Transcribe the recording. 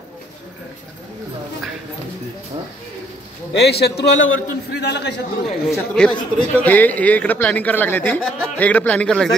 ए शत्रू आला वरतून, फ्री झाला का शत्रू? हे इकडे प्लॅनिंग करायला लागले ती, हे इकडे प्लॅनिंग करायला लागले.